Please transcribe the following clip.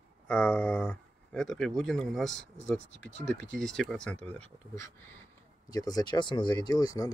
А эта приблудина у нас с 25 до 50% дошла. То бишь где-то за час она зарядилась на